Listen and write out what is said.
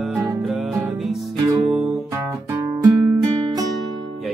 Tradición. Y ahí.